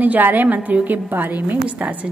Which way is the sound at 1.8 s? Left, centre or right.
Right.